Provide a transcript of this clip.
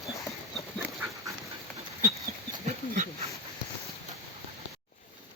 Виключи.